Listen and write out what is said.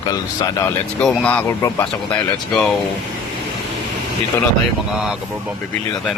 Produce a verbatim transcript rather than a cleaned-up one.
Kalsada. Let's go, mga kabrobrom, pasok na tayo. Let's go. Dito na tayo, mga kabrobrom, bibili na tayo.